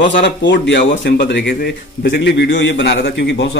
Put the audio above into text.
बहुत सारा पोर्ट दिया हुआ सिंपल तरीके से। बेसिकली वीडियो ये बना रहा था क्योंकि बहुत